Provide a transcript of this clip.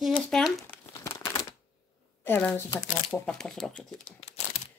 10 spänn. Även som sagt den här tvåpack kostar också 10 spänn.